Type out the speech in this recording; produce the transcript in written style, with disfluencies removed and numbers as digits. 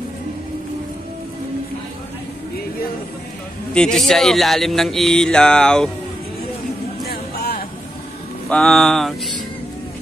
Dito sa ilalim ng ilaw. Bang.